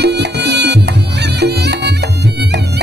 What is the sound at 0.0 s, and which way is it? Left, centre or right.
Music, right.